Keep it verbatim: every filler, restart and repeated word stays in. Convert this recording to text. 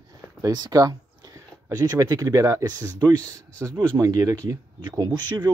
Para esse carro. A gente vai ter que liberar esses dois, essas duas mangueiras aqui de combustível.